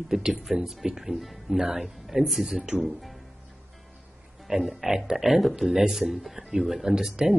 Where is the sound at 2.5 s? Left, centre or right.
Centre.